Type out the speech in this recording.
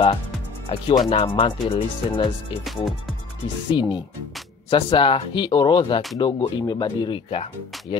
Akiwa na monthly listeners 90,000. Sasa hii orodha kidogo imebadilika.